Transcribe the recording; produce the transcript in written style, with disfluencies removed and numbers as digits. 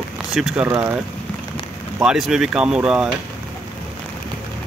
Shift कर रहा है। बारिश में भी काम हो रहा है।